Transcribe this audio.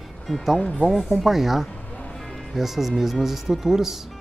Então vão acompanhar essas mesmas estruturas.